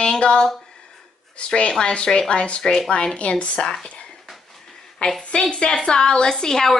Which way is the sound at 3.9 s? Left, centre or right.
Left.